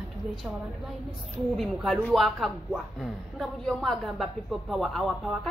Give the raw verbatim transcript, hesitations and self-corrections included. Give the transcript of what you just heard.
Abantu bekyawa, abantu balina essuubi mu kalulu akaggwa, Mm. nga buli omu agamba, "People power, our power."